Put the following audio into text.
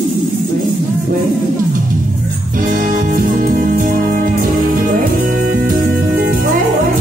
喂喂喂。